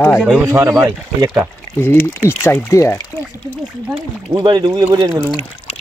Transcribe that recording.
ভাই ও সর ভাই, এই একটা। এই চাই দিয়ে। ওই বাড়ি, ওই বাড়ি।